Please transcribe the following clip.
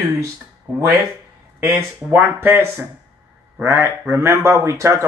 Used with is one person, right? Remember we talked